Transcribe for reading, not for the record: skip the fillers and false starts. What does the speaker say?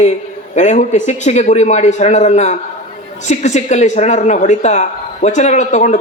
ಎಳೆಹುಟ್ಟಿ ಶಿಕ್ಷೆಗೆ ಗುರಿ ಮಾಡಿ ಶರಣರನ್ನ ಸಿಕ್ಕ ಸಿಕ್ಕಲ್ಲಿ ಶರಣರನ್ನ ಹೊಡಿತಾ ವಚನಗಳು ತಗೊಂಡು.